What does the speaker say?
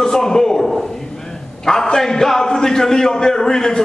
On board. Amen. I thank God for Deacon Lee up there reading for